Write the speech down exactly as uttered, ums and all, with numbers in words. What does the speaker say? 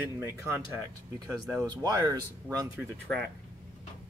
Didn't make contact because those wires run through the track.